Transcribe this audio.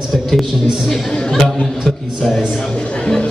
Expectations about mint cookie size.